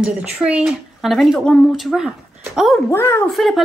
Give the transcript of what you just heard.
Under the tree, and I've only got one more to wrap. Oh wow, Philip, I